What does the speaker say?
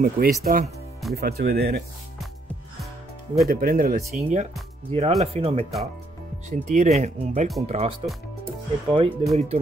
Come questa, vi faccio vedere. Dovete prendere la cinghia, girarla fino a metà, sentire un bel contrasto e poi deve ritornare.